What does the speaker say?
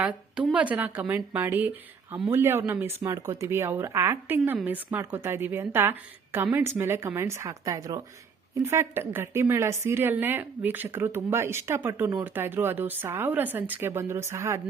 ತುಂಬ ಜನ ಕಮೆಂಟ್ ಮಾಡಿ ಅಮೂಲ್ಯ ಅವ್ರನ್ನ ಮಿಸ್ ಮಾಡ್ಕೋತೀವಿ, ಅವ್ರ ಆ್ಯಕ್ಟಿಂಗ್ನ ಮಿಸ್ ಮಾಡ್ಕೋತಾ ಇದ್ದೀವಿ ಅಂತ ಕಮೆಂಟ್ಸ್ ಮೇಲೆ ಕಮೆಂಟ್ಸ್ ಹಾಕ್ತಾ ಇದ್ರು. ಇನ್ಫ್ಯಾಕ್ಟ್ ಗಟ್ಟಿಮೇಳ ಸೀರಿಯಲ್ನೇ ವೀಕ್ಷಕರು ತುಂಬ ಇಷ್ಟಪಟ್ಟು ನೋಡ್ತಾ ಇದ್ರು. ಅದು 1000 ಸಂಚಿಕೆ ಬಂದರೂ ಸಹ ಅದನ್ನ.